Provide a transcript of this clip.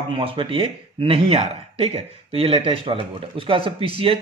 MOSFET ये नहीं आ रहा है, ठीक है। तो ये लेटेस्ट वाला बोर्ड है। उसके बाद से PCH।